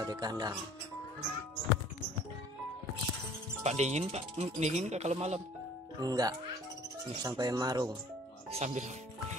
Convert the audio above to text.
Di kandang. Pak dingin, Pak? Dingin nggak kalau malam? Enggak, sampai marung. Sambil.